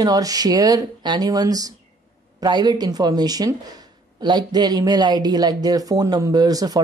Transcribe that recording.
Or share anyone's private information like their email ID, like their phone numbers.